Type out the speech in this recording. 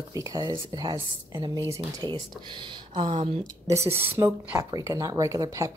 Because it has an amazing taste. This is smoked paprika, not regular paprika.